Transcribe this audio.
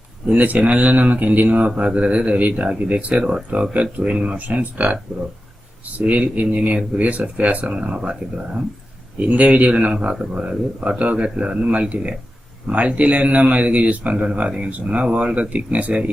இந்த சேனலில் நம்ம கண்டினியூவாக பார்க்குறது Revit Architecture, AutoCAD, Twinmotion, STAAD Pro civil இன்ஜினியருக்குரிய software சம்மந்தமாக பார்த்துட்டு வரோம். இந்த வீடியோவில் நம்ம பார்க்க போகிறது ஆட்டோகேட்டில் வந்து மல்டிலைன். மல்டிலைன் நம்ம எதுக்கு யூஸ் பண்ணுறோன்னு பார்த்தீங்கன்னு சொன்னால், வால்ற திக்னஸை.